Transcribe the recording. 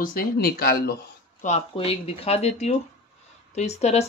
उसे निकाल लो। तो आपको एक दिखा देती हूँ। तो इस तरह।